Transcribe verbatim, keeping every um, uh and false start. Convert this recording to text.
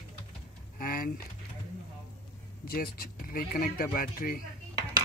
and just reconnect the battery.